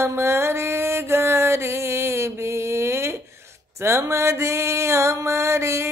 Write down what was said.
हमारी गरीबी, समधि हमारी।